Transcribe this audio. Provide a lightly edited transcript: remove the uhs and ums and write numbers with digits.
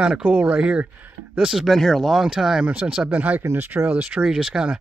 Kind of cool right here. This has been here a long time, and since I've been hiking this trail, this tree just kind of